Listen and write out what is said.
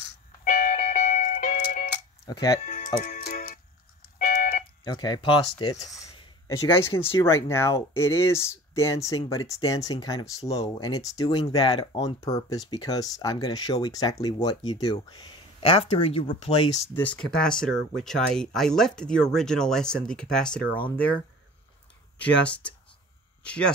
Okay, oh. Okay, I paused it. As you guys can see right now, it is dancing, but it's dancing kind of slow, and it's doing that on purpose because I'm going to show exactly what you do. After you replace this capacitor, which I left the original SMD capacitor on there, just